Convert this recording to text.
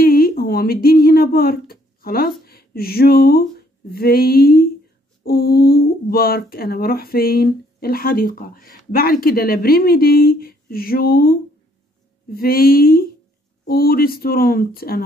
هو مديني هنا parc، خلاص. Je vais au parc، أنا بروح فين؟ الحديقة. بعد كده l'après-midi je vais au restaurant، أنا.